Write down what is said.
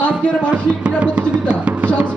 আজকের বার্ষিক ক্রীড়া প্রতিযোগিতা।